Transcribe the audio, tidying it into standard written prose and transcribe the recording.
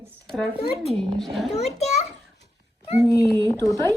Трохи вмієш, так? Ні, тут.